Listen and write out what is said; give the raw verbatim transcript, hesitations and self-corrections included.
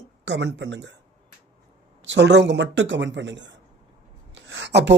Comment பண்ணுங்க. சொல்கிறவங்க மட்டும் கமெண்ட் பண்ணுங்க. அப்போ.